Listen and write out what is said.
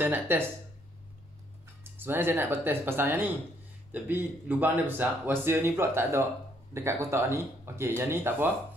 Saya nak test. Sebenarnya saya nak test pasang yang ni, tapi lubang dia besar, washer ni pula tak ada dekat kotak ni. Okey, yang ni tak apa.